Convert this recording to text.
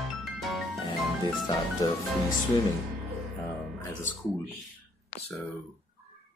And they start free swimming as a school. So.